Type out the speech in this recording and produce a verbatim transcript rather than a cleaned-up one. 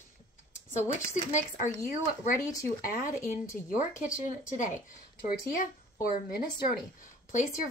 So which soup mix are you ready to add into your kitchen today? Tortilla or minestrone? Place your